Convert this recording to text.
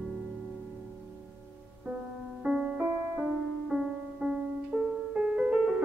(no speech)